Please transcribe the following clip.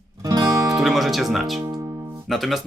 Który możecie znać. Natomiast